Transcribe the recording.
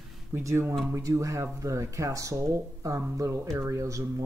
We do have the castle little areas and